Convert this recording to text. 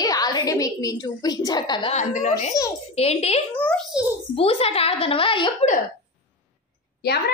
Already మీకు నేను చూపించా కదా అందులోనే. ఏంటి బూసాట ఆడుతున్నావా? ఎప్పుడు? ఎవరు?